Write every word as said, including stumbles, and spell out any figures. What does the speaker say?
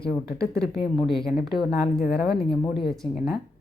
விட்டுட்டு திருப்பியும் மூடி வைக்கணும். இப்படி ஒரு நாலஞ்சு தடவை நீங்கள் மூடி வச்சிங்கன்னா.